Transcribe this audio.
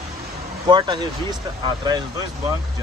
Porta-revista atrás dos dois bancos.